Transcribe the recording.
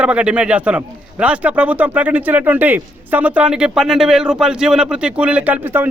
Demand చేస్తున్నాం. రాష్ట్ర ప్రభుత్వం ప్రకటించినటువంటి సంవత్సరానికి 12,000 రూపాయల జీవన భృతి కూలీలు కల్పిస్తామని.